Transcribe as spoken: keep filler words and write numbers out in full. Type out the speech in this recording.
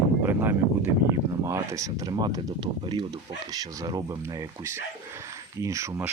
Принаймні будемо її намагатися тримати до того періоду, поки що заробимо на якусь іншу машину.